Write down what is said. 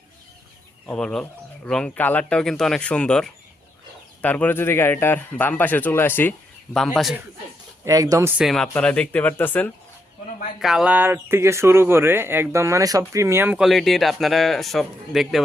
Overall রং কালারটাও কিন্তু অনেক সুন্দর। তারপরে যদি গাড়িটার বাম পাশে চলে আসি, বাম পাশে একদম সেম, আপনারা দেখতে পারতেছেন। কালার থেকে শুরু করে একদম মানে সব প্রিমিয়াম কোয়ালিটির আপনারা সব দেখতে।